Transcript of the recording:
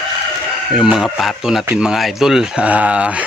Yung mga pato natin mga idol,